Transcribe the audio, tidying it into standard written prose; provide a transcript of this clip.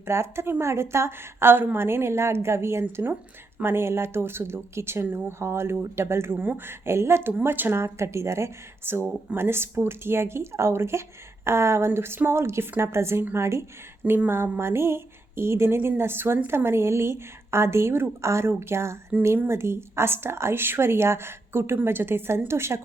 ಪ್ರಾರ್ಥನೆ ಮಾಡುತ್ತಾ ಅವ್ರ ಮನೆಯನ್ನೆಲ್ಲ ಗವಿ ಅಂತೂ ಮನೆಯೆಲ್ಲ ತೋರಿಸಿದ್ಲು. ಕಿಚನ್ನು, ಹಾಲು, ಡಬಲ್ ರೂಮು ಎಲ್ಲ ತುಂಬ ಚೆನ್ನಾಗಿ ಕಟ್ಟಿದ್ದಾರೆ. ಸೊ ಮನಸ್ಫೂರ್ತಿಯಾಗಿ ಅವ್ರಿಗೆ ಒಂದು ಸ್ಮಾಲ್ ಗಿಫ್ಟ್ನ ಪ್ರೆಸೆಂಟ್ ಮಾಡಿ, ನಿಮ್ಮ ಮನೆ ಈ ದಿನದಿಂದ ಸ್ವಂತ ಮನೆಯಲ್ಲಿ ಆ ದೇವರು ಆರೋಗ್ಯ, ನೆಮ್ಮದಿ, ಅಷ್ಟ ಐಶ್ವರ್ಯ, ಕುಟುಂಬ ಜೊತೆ ಸಂತೋಷ.